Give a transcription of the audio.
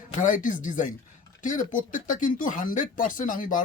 Varieties design, ঠিক আছে? প্রত্যেকটা কিন্তু 100% আমি।